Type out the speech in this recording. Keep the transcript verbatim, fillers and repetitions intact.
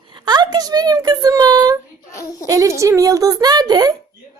Alkış benim kızıma. Elifciğim, yıldız nerede?